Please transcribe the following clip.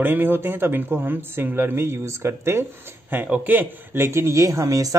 में होते हैं तब इनको हम सिंगुलर में यूज करते हैं। ओके, लेकिन ये हमेशा।